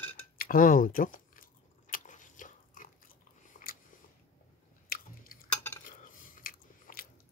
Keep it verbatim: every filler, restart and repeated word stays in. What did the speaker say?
하나 남았죠?